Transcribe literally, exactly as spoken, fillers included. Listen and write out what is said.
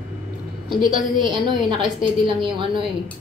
Hindi kasi ano eh, naka-steady lang yung ano eh.